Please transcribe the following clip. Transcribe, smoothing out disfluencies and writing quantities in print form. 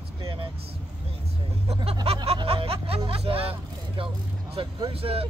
BMX, PT, Cruiser, so Cruiser,